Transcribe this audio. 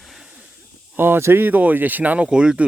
저희도 이제 시나노 골드.